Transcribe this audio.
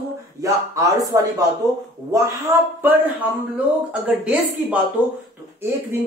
हो या आवर्स वाली बात हो, वहां पर हम लोग अगर डेज की बात हो तो एक दिन।